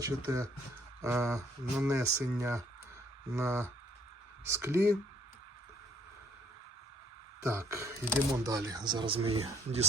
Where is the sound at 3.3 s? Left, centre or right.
Centre.